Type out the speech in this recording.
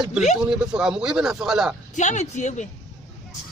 Boli tuguni, i bɛ faga mugu, i bɛna faga la. Tu vas me tuer, oui.